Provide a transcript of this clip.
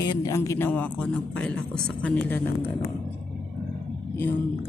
Ang ginawa ko, nag-file ako sa kanila ng gano'n. Yun.